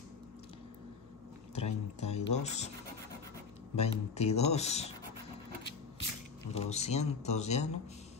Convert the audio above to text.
32, 22, 200 ya, ¿no?